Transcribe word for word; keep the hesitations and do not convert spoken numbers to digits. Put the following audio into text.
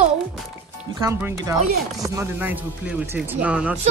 You can't bring it out. Oh, yeah. This is not the night we play with it. Yeah. No, not.